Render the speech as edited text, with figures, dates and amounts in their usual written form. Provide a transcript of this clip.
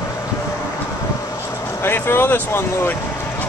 How you throw this one, Louie?